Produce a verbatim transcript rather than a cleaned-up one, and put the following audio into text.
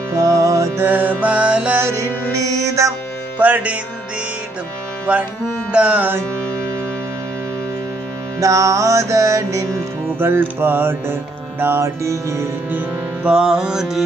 பாதமலரின் நீதம் படிந்திடும் வண்டாய் நாதனின் புகழ் பாட நாடியேனே வாரி.